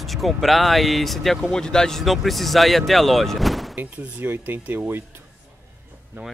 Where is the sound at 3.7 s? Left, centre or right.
Right.